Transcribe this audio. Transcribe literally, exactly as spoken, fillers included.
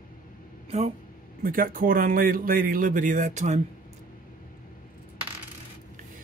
Oh, we got caught on Lady Liberty that time.